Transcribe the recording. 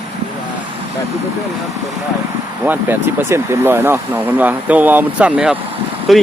80%ครับเต็มร้อย ประมาณ80%เต็มร้อยเนาะน้องคนว่าแต่ว่ามันสั้นนะครับ ตัวนี้